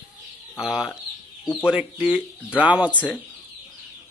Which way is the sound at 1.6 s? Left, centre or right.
Centre.